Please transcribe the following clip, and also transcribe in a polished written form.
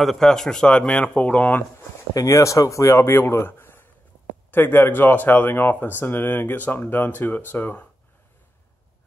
The passenger side manifold on, and yes, hopefully I'll be able to take that exhaust housing off and send it in and get something done to it. So.